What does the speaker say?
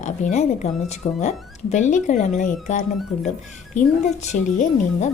அப்படின்னா இதை கவனிச்சுக்கோங்க. வெள்ளிக்கிழமையில எக்காரணம் கொண்டும் இந்த செடியை நீங்கள்